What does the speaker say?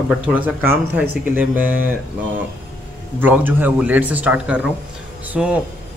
But थोड़ा सा काम था, इसी के लिए मैं व्लॉग जो है वो लेट से स्टार्ट कर रहा हूँ। सो।